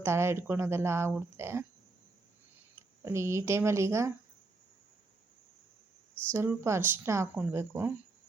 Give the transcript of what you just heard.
ತಳ ಹಿಡ್ಕೊಳೋದೆಲ್ಲ ಆಗ್ಬಿಡುತ್ತೆ. ಈ ಟೈಮಲ್ಲಿ ಈಗ ಸ್ವಲ್ಪ ಅರಿಶಿನ ಹಾಕ್ಕೊಳ್ಬೇಕು.